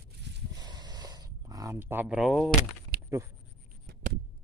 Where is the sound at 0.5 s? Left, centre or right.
Centre.